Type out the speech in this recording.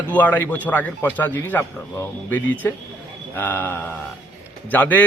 2-2.5 বছর আগের পচা জিনিস আপনার বেরিয়েছে। যাদের।